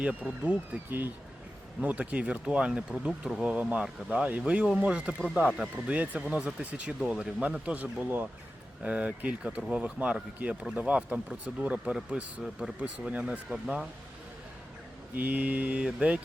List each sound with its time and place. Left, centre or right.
0.0 s speech: right
3.1 s speech: centre
3.4 s speech: centre
15.1 s speech: right